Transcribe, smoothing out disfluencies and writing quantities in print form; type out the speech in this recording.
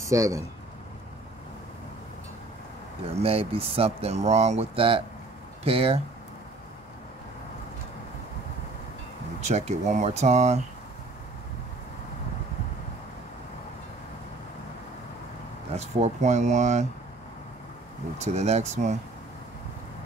7. There may be something wrong with that pair. Let me check it one more time. That's 4.1. Move to the next one.